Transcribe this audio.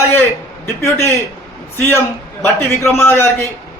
అలాగే deputy CM Bhatti Vikramarka గారికి.